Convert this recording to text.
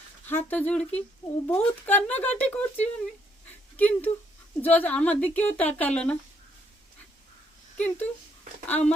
হাত জোড়কি ও বহুত কান্নাকাটি করছি আমি, কিন্তু জজ আমার দিকেও তাকালো না। কিন্তু আমার।